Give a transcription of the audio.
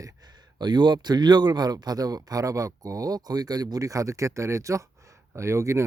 요 앞 들녘을 바라봤고 거기까지 물이 가득했다 그랬죠. 여기는.